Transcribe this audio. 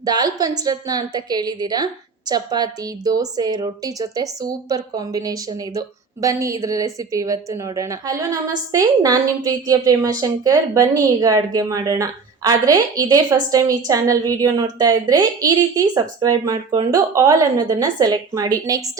ದಾಲ್ ಪಂಚರತ್ನ ಅಂತ ಕೇಳಿದ್ದೀರಾ? ಚಪಾತಿ, ದೋಸೆ, ರೊಟ್ಟಿ ಜೊತೆ ಸೂಪರ್ ಕಾಂಬಿನೇಷನ್ ಇದು. ಬನ್ನಿ, ಇದ್ರ ರೆಸಿಪಿ ಇವತ್ತು ನೋಡೋಣ. ಹಲೋ, ನಮಸ್ತೆ, ನಾನು ನಿಮ್ಮ ಪ್ರೀತಿಯ ಪ್ರೇಮ ಶಂಕರ್. ಬನ್ನಿ, ಈಗ ಅಡುಗೆ ಮಾಡೋಣ. ಆದರೆ ಇದೇ ಫಸ್ಟ್ ಟೈಮ್ ಈ ಚಾನಲ್ ವಿಡಿಯೋ ನೋಡ್ತಾ ಇದ್ರೆ ಈ ರೀತಿ ಸಬ್ಸ್ಕ್ರೈಬ್ ಮಾಡಿಕೊಂಡು ಆಲ್ ಅನ್ನೋದನ್ನ ಸೆಲೆಕ್ಟ್ ಮಾಡಿ. ನೆಕ್ಸ್ಟ್.